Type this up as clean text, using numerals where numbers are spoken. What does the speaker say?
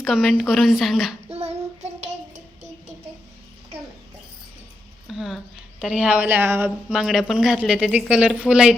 Comment करून सांगा. Mummy पण काय दिसते ते पण कमेंट. हां, तर ह्यावाल्या बांगड्या पण घातल्या, ते कलरफुल आहेत.